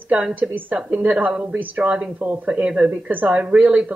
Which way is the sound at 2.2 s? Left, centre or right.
Right.